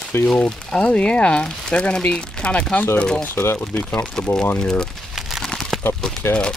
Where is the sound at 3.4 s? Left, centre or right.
Left.